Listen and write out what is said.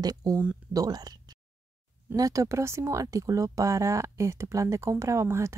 De $1. Nuestro próximo artículo para este plan de compra, vamos a estar